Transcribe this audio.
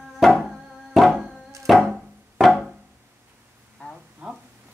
好。好。